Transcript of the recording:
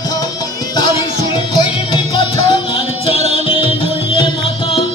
তারি সুরে কইবি কথা। তার চরণে নুইয়ে মাথা।